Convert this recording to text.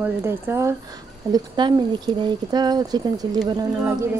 मोल्दैछ। अलिक दामी देखिरहेको छ। चिकन चिल्ली बनाउन लागि।